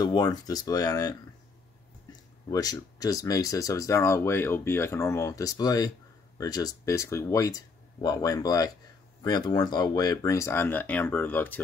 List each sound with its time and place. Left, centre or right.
0.0 s speech: centre
2.5 s speech: centre